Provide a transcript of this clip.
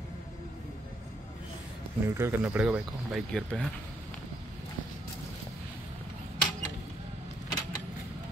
Neutral करना पड़ेगा bike को, बाइक गियर पे है।